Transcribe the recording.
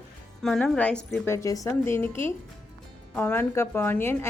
మనం rice prepare చేస్తాం. దీనికి 1 కప్ ఆనియన్.